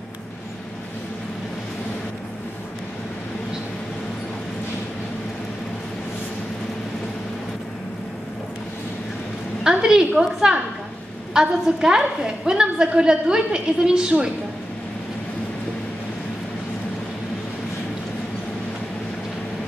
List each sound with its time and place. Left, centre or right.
9.6 s a woman's voice: centre